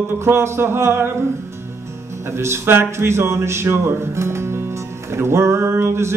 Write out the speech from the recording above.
Across the harbor, and there's factories on the shore, and the world is